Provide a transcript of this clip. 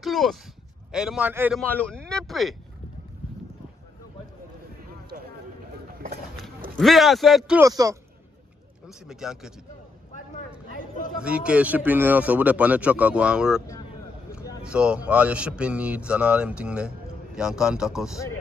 Close. Hey, the man look nippy. VR said closer. Let me see if I can catch it. ZK shipping, you know, so we up on the truck I go and work. So all your shipping needs and all them thing there, you can contact us.